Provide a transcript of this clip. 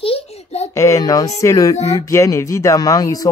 Eh non, c'est le U, bien évidemment. Ils sont